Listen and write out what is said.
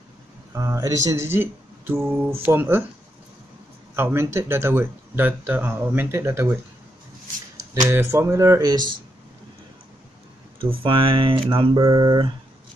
Additional digit to form a augmented data word. Augmented data word. The formula is to find number.